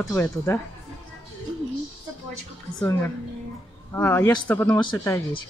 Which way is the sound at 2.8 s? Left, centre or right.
Centre.